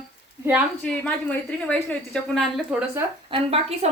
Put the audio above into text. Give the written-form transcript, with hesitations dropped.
हे आमची माझी मैत्रिणी वैष्णवी, तिच्याकडून आणलं थोडंसं आणि बाकी.